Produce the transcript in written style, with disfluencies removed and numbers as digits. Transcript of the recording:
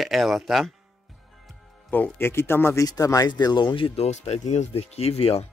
Ela, tá? Bom, e aqui tá uma vista mais de longe dos pezinhos de kiwi, ó.